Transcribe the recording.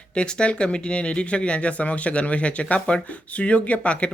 Textile कमिटीने निरीक्षक यांच्या समक्ष गणवेशाचे कापड सुयोग्य पाकिट.